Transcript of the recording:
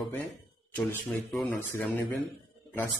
হবে। 40 micro serum নেবেন, plus.